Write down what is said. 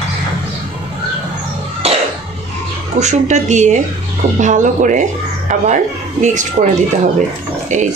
কুসুমটা দিয়ে খুব ভালো করে আবার মিক্সড করে দিতে হবে। এই।